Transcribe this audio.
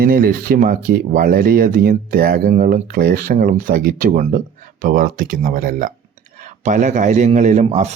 ലക്ഷ്യമാക്കി വളരെയധികം ത്യാഗങ്ങളും ക്ലേശങ്ങളും സഹിച്ചുകൊണ്ട് പ്രവർത്തിക്കുന്നവരല്ല. പല കാര്യങ്ങളിലും.